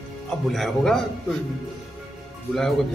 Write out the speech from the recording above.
अब बुलाया होगा तो बुलाया होगा।